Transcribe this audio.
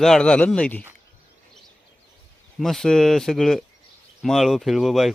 झाड झालं नाही ती मस्त सगळं माळव फिळवं बाय.